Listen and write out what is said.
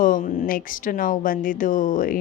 Next ನಾವು ಬಂದಿದ್ದು.